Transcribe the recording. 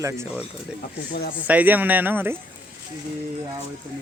లక్ష వరకు. సైజ్ ఏమున్నాయన్నా మరి? ఇది 59.